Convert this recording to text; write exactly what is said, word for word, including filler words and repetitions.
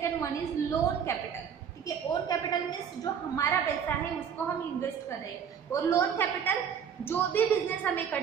One is loan capital, ठीक है। Own capital means जो हमारा पैसा है उसको हम इन्वेस्ट कर रहे हैं, और लोन कैपिटल जो भी बिजनेस हमें करना।